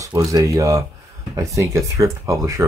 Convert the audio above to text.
Was a, I think, a thrift publisher.